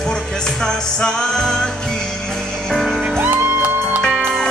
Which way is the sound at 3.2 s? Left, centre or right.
Right.